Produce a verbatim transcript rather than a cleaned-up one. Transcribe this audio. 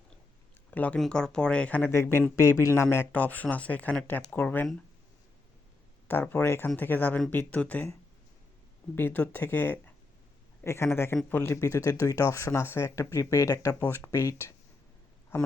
Log in করার পরে এখানে দেখবেন পে বিল নামে একটা অপশন আছে, এখানে ট্যাপ করবেন। তারপরে এখান থেকে যাবেন বিদ্যুতে। বিদ্যুৎ থেকে এখানে দেখেন পল্লী বিদ্যুতের দুইটা অপশন আছে, একটা প্রিপেইড, একটা পোস্ট পেইড। আমরা।